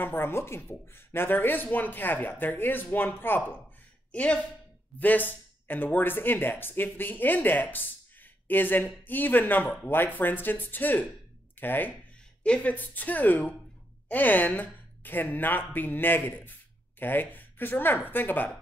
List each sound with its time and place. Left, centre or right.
0.0 s speech: left
4.1 s speech: centre